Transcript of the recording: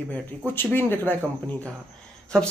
Battery, कुछ भी नहीं रखना है कंपनी का। सबसे।